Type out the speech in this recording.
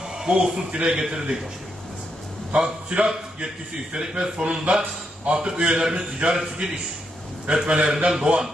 Bu husus dile getirdik. Tahsilat yetkisi istedik ve sonunda artık üyelerimiz ticari sicil işletmelerinden doğan.